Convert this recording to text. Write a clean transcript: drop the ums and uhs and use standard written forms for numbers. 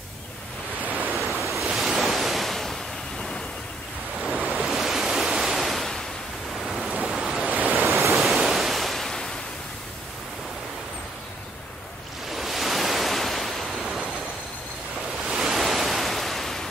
(no speech)